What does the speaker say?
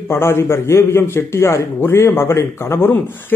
படாதிபர் AVM செட்டியாரின் ஒரே மகளின் கணவரும்.